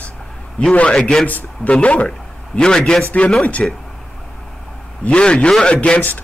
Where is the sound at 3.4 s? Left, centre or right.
Left.